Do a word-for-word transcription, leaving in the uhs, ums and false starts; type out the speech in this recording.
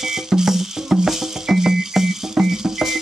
(no speech)